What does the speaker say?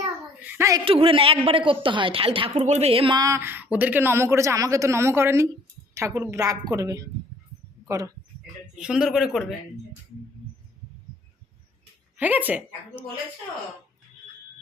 না, একটু ঘুরে না, একবারে করতে হয়। ঠাকুর বলবে এ মা ওদেরকে নম করেছে, আমাকে তো নম করেনি, ঠাকুর রাগ করবে। করো, সুন্দর করে করবে। হয়ে গেছে? ঠাকুরকে বলেছো?